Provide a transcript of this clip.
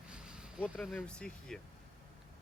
Котре не у всіх є.